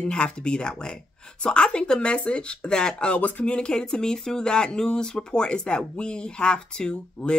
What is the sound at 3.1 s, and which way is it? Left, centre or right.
Speech, left.